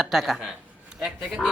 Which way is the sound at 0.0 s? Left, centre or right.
Centre.